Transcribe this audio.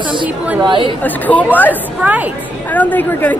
Some people in need. A school bus? Sprite. I don't think we're going to